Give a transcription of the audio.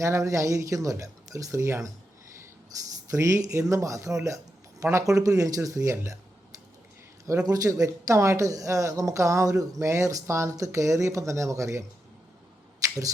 ഞാനവരെ ന്യായീകരിക്കുന്നതല്ല. ഒരു സ്ത്രീയാണ്. സ്ത്രീ എന്ന് മാത്രമല്ല, പണക്കൊഴുപ്പിൽ ജനിച്ചൊരു സ്ത്രീയല്ല. അവരെക്കുറിച്ച് വ്യക്തമായിട്ട് നമുക്ക് ആ ഒരു മേയർ സ്ഥാനത്ത് കയറിയപ്പം തന്നെ നമുക്കറിയാം ഒരു.